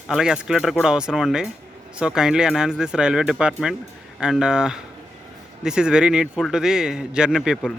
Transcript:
అలాగే escalator కూడా అవసరం అండి. So kindly enhance this railway department and this is very needful to the journey people.